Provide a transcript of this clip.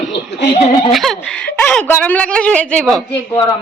গরম লাগলে শুয়ে যাইব। যে গরম।